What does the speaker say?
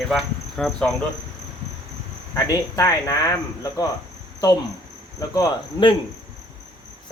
ห็นปะ ครับ ส่องดู อันนี้ใต้น้ำแล้วก็ต้มแล้วก็นึ่ง